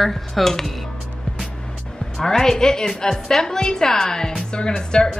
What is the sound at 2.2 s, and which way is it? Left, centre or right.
A woman's voice, centre.